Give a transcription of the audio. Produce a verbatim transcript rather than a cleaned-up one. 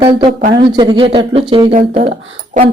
పనులు జరిగేటట్లు చేయగలుగుతారు. కొంత.